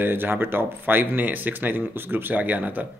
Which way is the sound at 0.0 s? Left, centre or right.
Right.